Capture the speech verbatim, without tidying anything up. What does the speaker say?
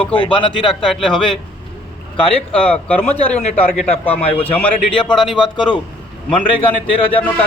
લોકો ઊભા નથી રાખતા, એટલે હવે કાર્ય અ, કર્મચારીઓને ટાર્ગેટ આપવામાં આવ્યો છે. અમારે ડેડિયાપાડાની વાત કરું, મનરેગાને તેર હજારનો.